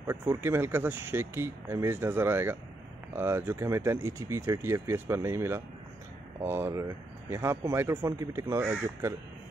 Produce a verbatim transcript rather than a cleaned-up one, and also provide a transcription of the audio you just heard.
But four के में हल्का सा शेकी इमेज नज़र आएगा, जो कि हमें ten eighty P thirty F P S पर नहीं मिला। और यहाँ आपको माइक्रोफोन की भी टेक्नोलॉजी जो कर।